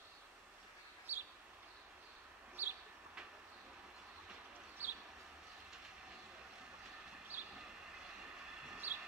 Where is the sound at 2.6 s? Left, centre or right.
Right.